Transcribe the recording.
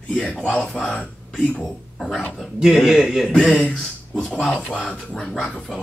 He had qualified people around him. Yeah. Biggs was qualified to run Roc-A-Fella.